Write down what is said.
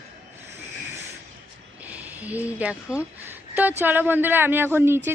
এই দেখো। তো চলো বন্ধুরা, আমি এখন নিচে।